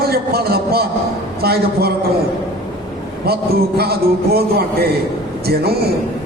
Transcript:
చెప్పాలి తప్ప సాయుధ పోరాటం వద్దు, కాదు, పోదు అంటే జనం.